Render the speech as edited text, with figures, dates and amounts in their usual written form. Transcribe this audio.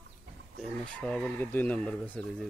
এখানে সব হলকে 2 নম্বর ব্যাচের। এই যে।